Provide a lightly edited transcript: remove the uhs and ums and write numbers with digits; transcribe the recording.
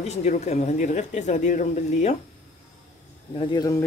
غاديش نديرو كامل، غندير غير قيس غادي يرمل ليا، غادي يرمل.